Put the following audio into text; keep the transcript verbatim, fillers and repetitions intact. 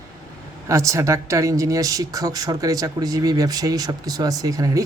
আচ্ছা, doctor, engineer, শিক্ষক, সরকারি চাকরিজীবী, ব্যবসায়ী সব কিছু আছে এখানে।